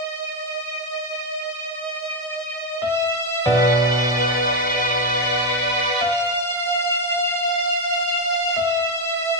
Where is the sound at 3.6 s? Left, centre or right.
Left.